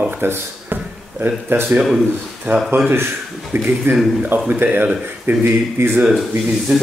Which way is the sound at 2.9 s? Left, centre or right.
Right.